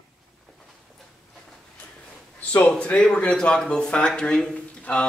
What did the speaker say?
So today we're going to talk about factoring.